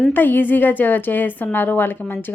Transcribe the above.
ఎంత ఈజీగా చేస్తున్నారు వాళ్ళకి మంచిగా.